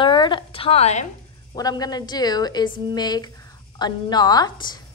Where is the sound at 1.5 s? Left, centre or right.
Centre.